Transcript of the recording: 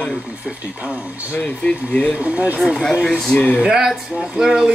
150 pounds. 150, yeah. The measure of the catfish. Yeah. That is literally.